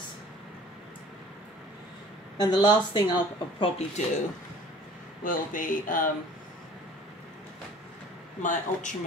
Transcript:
And the last thing I'll probably do will be my ultramarine.